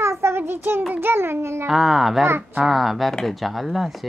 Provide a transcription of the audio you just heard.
No, stavo dicendo giallo nella faccia. Verde e gialla, sì.